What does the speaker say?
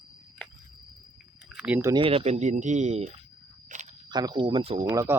ดินตัวนี้จะเป็นดินที่ คันคูมันสูงแล้วก็